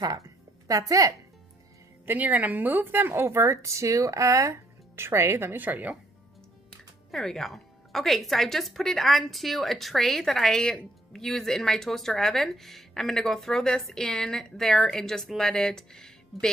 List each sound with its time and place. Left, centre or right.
0.7 s a woman's voice: right
2.0 s a woman's voice: centre
7.1 s a woman's voice: centre